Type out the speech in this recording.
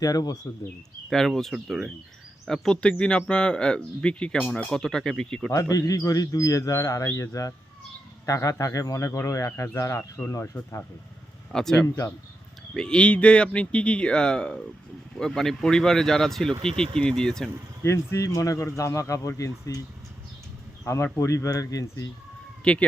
13 বছর ধরে। ১৩ বছর ধরে। প্রত্যেকদিন আপনার বিক্রি কেমন হয়? কত টাকায় বিক্রি করতে পারেন? হয় বিক্রি করি 2000, 2500 টাকা থাকে, মনে করো 1800, 900 থাকে। আচ্ছা। ইনকাম। ঈদে আপনি কি কি মানে পরিবারে যারা ছিল কি কি কিনে দিয়েছেন? কিনছি, মনে করো জামা কাপড় কিনছি, আমার পরিবারের কিনছি। কে কে?